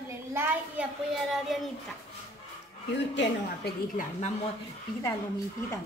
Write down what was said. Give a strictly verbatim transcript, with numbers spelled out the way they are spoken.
Darle like y apoyar a Dianita. Y usted no va a pedir like, mamá. Pídalo, mi vida.